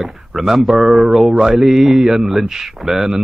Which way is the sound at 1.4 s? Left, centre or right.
Centre.